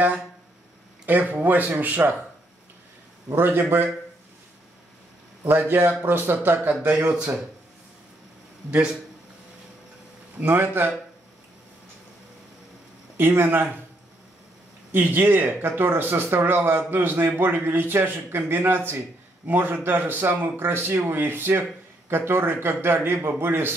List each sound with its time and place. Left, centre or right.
1.0 s speech: right
3.3 s speech: right
5.5 s speech: right
6.9 s speech: right
10.4 s speech: right
13.2 s speech: right
14.9 s speech: right